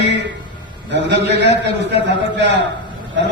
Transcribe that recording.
धगधगलेल्या आहेत त्या नुसत्याच हातातल्या.